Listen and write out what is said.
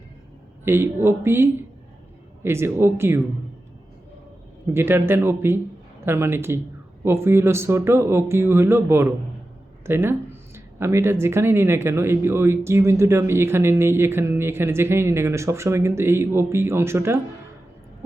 এই ওপি, এই যে O Q greater than OP, তার মানে কি? ওপি হলো ছোটো, ও কিউ হলো বড়, তাই না? আমি এটা যেখানেই নিই না কেন, এই ওই কিউ বিন্দুটা আমি এখানে নেই, এখানে নেই, এখানে, যেখানেই নিই না কেন, সবসময় কিন্তু এই ওপি অংশটা।